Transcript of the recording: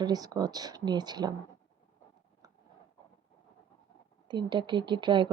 Scotch নিয়েছিলাম। তিনটা কেকই try.